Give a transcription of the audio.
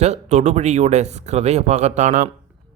തൊടുപുഴയുടെ ഹൃദയഭാഗത്താണ്.